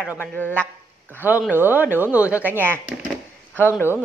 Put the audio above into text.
Rồi mình lật hơn nửa người thôi cả nhà, hơn nửa.